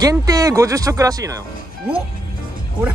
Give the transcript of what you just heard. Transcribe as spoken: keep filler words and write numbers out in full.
限定ごじゅっしょくらしいのよ。お、これ。